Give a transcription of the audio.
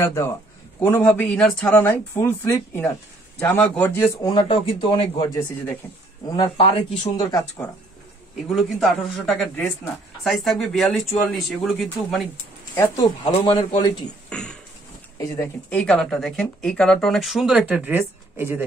দেওয়া, কোনোভাবে ইনার ছাড়া নাই, full sleeve inner. জামা গর্জিয়াস, ওনাটাও কিন্তু অনেক গর্জিয়াস। এই যে দেখেন ওনার পারে কি সুন্দর কাজ করা। এগুলো কিন্তু 1800 টাকার ড্রেস না, সাইজ থাকবে 42-44। এগুলো কিন্তু মানে এত ভালো মানের কোয়ালিটি। এই যে দেখেন এই কালারটা দেখেন, এই কালারটা অনেক সুন্দর একটা ড্রেস। এই যে দেখেন।